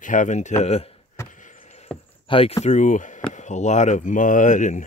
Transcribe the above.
Having to hike through a lot of mud and